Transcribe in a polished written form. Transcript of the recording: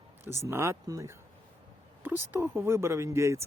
Знатних. Простого вибрав індійця.